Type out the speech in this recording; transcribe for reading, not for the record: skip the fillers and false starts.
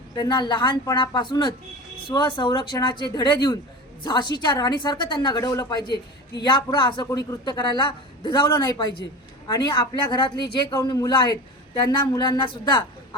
त्यांना लहानपणापासूनच स्वसंरक्षणाचे धडे देऊन झाशीच्या राणीसारखं त्यांना घडवलं पाहिजे की यापुढं असं कोणी कृत्य करायला धजावलं नाही पाहिजे. आणि आपल्या घरातली जे कोणी मुलं आहेत त्यांना मुलांनासुद्धा.